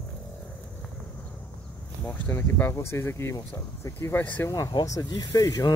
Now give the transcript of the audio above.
Mostrando aqui para vocês aqui, moçada. Isso aqui vai ser uma roça de feijão.